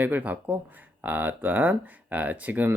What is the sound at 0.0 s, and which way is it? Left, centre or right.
Speech, right.